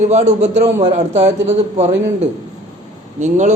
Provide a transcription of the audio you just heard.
ഒരുപാട് ഉപദ്രവം അടുത്ത ആയത്തിലത് പറയുന്നുണ്ട്. നിങ്ങൾ.